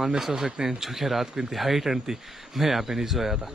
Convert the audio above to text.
में सो सकते हैं, चूँकि रात को इंतहाई ठंड थी, मैं यहाँ पे नहीं सोया था।